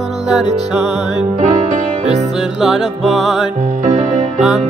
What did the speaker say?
Let it shine, this little light of mine. I'm